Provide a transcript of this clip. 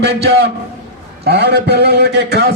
పెంచాం. ఆడపిల్లలకి.